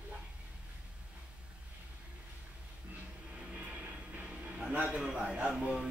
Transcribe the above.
I'm not gonna lie, that movie.